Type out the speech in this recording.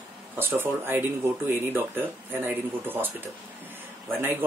First of all, I didn't go to any doctor and I didn't go to hospital. When I got